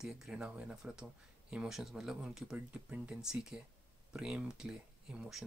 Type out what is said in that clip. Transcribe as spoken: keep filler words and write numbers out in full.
है, घृणा हो या नफरत हो, इमोशंस मतलब उनके ऊपर डिपेंडेंसी के, प्रेम के लिए इमोशन।